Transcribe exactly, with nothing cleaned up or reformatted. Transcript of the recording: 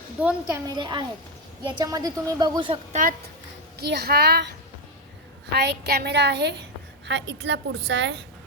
दोन कॅमेरे आहेत. याच्यामध्ये तुम्ही बघू शकतात की हा हा एक कॅमेरा आहे, हा इथला पुढचा आहे.